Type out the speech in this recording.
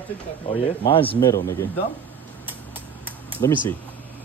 Oh yeah? Mine's middle, nigga. Dumb? Let me see.